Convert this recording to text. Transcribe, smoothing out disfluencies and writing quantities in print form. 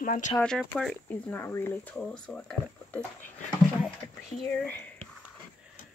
My charger port is not really tall, so I gotta put this right up here.